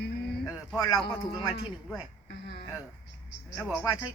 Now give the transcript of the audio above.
เออเพราะเราก็ถูกรางวัลที่หนึ่งด้วย อ่าฮะ เออ แล้วบอกว่าถ้า